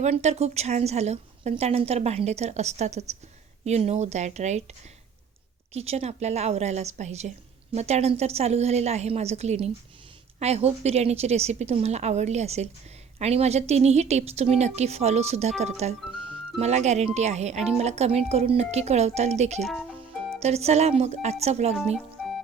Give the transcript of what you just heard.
जेवण तर खूप छान झालं, पण त्यानंतर भांडे तर असतातच. You know that, right? Kitchen आपल्याला आवरायलाच पाहिजे. मग त्यानंतर चालू झालेलं आहे माझं cleaning. I hope बिर्याणीची recipe तुम्हाला आवडली असेल आणि माझ्या तिन्ही टिप्स तुम्ही नक्की फॉलोसुद्धा करताल, मला गॅरंटी आहे, आणि मला कमेंट करून नक्की कळवताल देखील. तर चला मग, आजचा व्लॉग मी.